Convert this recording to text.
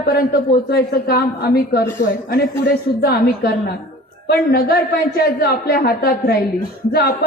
पर्यंत पोहोचवायचं काम आम्ही करतोय आणि पुढे सुद्धा आम्ही करणार. पण नगरपंचायत जर आपल्या हातात राहिली, जर आपण